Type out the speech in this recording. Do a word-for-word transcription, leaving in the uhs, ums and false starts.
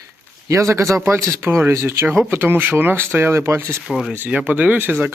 Я заказав пальці з прорізю. Чого? Тому що у нас стояли пальці з прорізю. Я подивився, заказав.